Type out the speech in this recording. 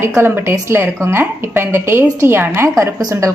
கறிக்குழம்பு டேஸ்ட்டில் இருக்குங்க. இப்போ இந்த டேஸ்டியான கருப்பு சுண்டல்